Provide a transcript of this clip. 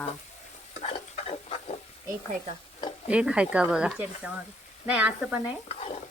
एक आहे का? एक आहे का बघा. बिचारीच्या मागं. नाही, असं पण आहे.